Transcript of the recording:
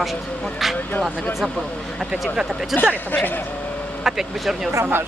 Он, да ладно, говорит, забыл. Опять играет, опять ударит там что-нибудь. Опять матернется.